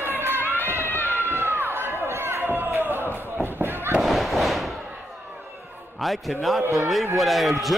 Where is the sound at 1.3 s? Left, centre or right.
Right.